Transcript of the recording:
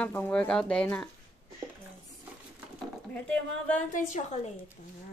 Pang workout dahil na. Yes. Meron tayong mga Valentine's chocolate.